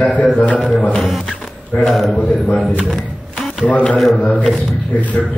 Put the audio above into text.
ಜಾಸ್ತಿ ಅದು ನನ್ನ ಹತ್ರನೇ ಮಾತಾಡೋದು ಬೇಡ, ನನಗೆ ಗೊತ್ತಿದ್ದು ಮಾಡ್ತಿದ್ದೆ. ಸುಮಾರು ನಾನೇ ಒಂದು ನಾಲ್ಕೈದು ಸ್ಕ್ರಿಪ್ಟ್.